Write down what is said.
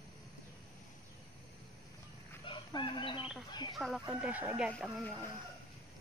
Salahkan desa amin ya Allah.